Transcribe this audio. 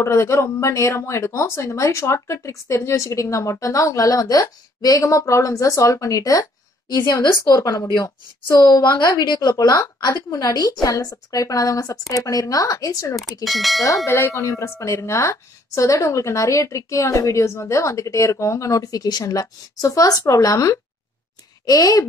போடுறதுக்கு ரொம்ப நேரமும் எடுக்கும். ஸோ இந்த மாதிரி ஷார்ட்கட் ட்ரிக்ஸ் தெரிஞ்சு வச்சுக்கிட்டிங்கன்னா மட்டும்தான் உங்களால் வந்து வேகமாக ப்ராப்ளம்ஸை சால்வ் பண்ணிட்டு ஈஸியாக வந்து ஸ்கோர் பண்ண முடியும். ஸோ வாங்க வீடியோக்குள்ளே போகலாம். அதுக்கு முன்னாடி சேனலை சப்ஸ்கிரைப் பண்ணாதவங்க சப்ஸ்கிரைப் பண்ணிருங்க. இன்ஸ்டன்ட் நோட்டிஃபிகேஷன்ஸ்க்கு பெல் ஐக்கானையும் ப்ரெஸ் பண்ணிருங்க. ஸோ that உங்களுக்கு நிறைய ட்ரிக்கியான வீடியோஸ் வந்து வந்துகிட்டே இருக்கும் உங்கள் நோட்டிஃபிகேஷனில். So first problem, A,